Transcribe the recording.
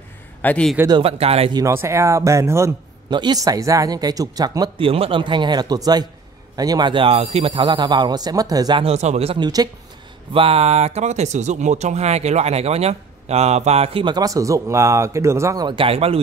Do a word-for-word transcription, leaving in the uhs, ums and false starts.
Đấy, thì cái đường vặn cài này thì nó sẽ bền hơn, nó ít xảy ra những cái trục trặc mất tiếng, mất âm thanh hay là tuột dây. Đấy, nhưng mà khi mà tháo ra tháo vào nó sẽ mất thời gian hơn so với cái jack Neutrik. Và các bác có thể sử dụng một trong hai cái loại này các bác nhé. À, và khi mà các bác sử dụng à, cái đường jack vặn cài, các bác lưu